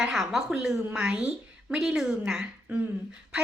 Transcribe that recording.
แต่ถามว่าคุณลืมไหม ไม่ได้ลืมนะไพ่